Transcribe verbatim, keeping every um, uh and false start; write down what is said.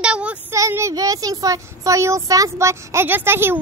That looks embarrassing for, for you fans, but it's just that he.